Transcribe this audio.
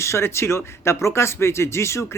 ঈশ্বরের ছিল তা প্রকাশ পেয়েছে যিশু।